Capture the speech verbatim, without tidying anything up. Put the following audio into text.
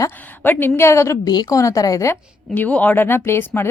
But ನಿಮ್ಗೆ ಯಾರಿಗಾದ್ರೂ ಬೇಕು ಅನ್ನೋ ಥರ ಇದ್ದರೆ ನೀವು ಆರ್ಡರ್ನ ಪ್ಲೇಸ್ ಮಾಡಿದ್ರೆ.